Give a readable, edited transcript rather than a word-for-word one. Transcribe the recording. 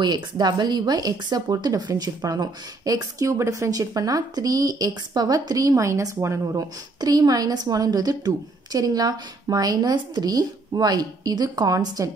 X டபிள்யூவை எக்ஸை பொறுத்து differentiate பண்ணணும். X கியூபை டிஃப்ரென்ஷியேட் பண்ணால் 3x power 3 minus 1 வரும். 3 மைனஸ் 1ன்றது 2, சரிங்களா? மைனஸ் 3y, இது கான்ஸ்டன்ட்.